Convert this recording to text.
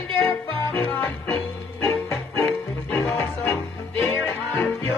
Their back on me because of their.